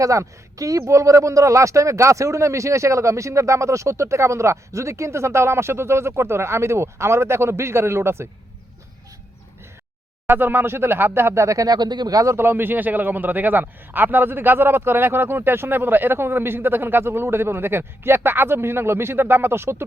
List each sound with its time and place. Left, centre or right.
0.0 s speech: right
10.2 s a man's voice: right
11.4 s speech: right
12.4 s a man's voice: right